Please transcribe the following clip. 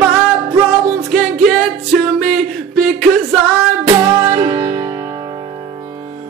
My problems can't get to me because I'm one.